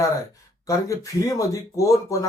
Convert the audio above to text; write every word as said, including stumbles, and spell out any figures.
आहे, कारण की फ्रीमध्ये कोण कोणा.